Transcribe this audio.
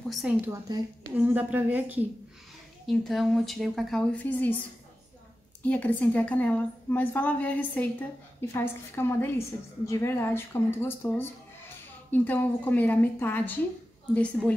Até um dá pra ver aqui. Então, eu tirei o cacau e fiz isso. E acrescentei a canela. Mas vá lá ver a receita e faz que fica uma delícia. De verdade, fica muito gostoso. Então, eu vou comer a metade desse bolinho.